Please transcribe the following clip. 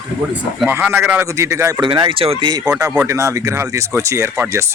మహానగరాలకు ధీటుగా ఇప్పుడు వినాయక చవితి పోటాపోటీన విగ్రహాలు తీసుకొచ్చి ఏర్పాటు చేస్తున్నారు.